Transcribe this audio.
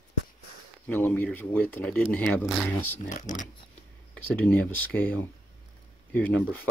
millimeters width, and I didn't have a mass in that one because I didn't have a scale. Here's number